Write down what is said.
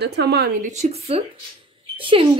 Tamamıyla çıksın. Şimdi.